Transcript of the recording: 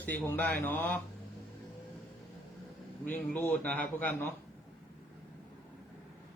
FC คงได้เนาะ วิ่งลูดนะครับพวกกันเนาะ